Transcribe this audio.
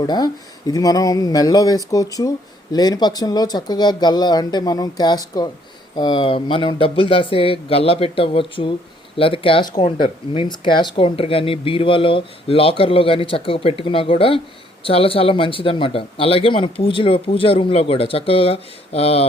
కూడా ఇది మనం మెడలో వేసుకోవచ్చు. లేని పక్షంలో చక్కగా గల్ల అంటే మనం క్యాష్ మనం డబ్బులు దాసే గల్లా పెట్టవచ్చు, లేకపోతే cash counter means cash counter కానీ బీరువాలో లాకర్లో కానీ చక్కగా పెట్టుకున్నా కూడా చాలా చాలా మంచిదన్నమాట. అలాగే మన పూజా రూమ్లో కూడా చక్కగా.